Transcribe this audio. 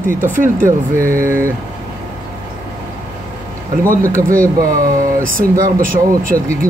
את הפילטר, ואני מאוד מקווה ב-24 שעות שהדגיגים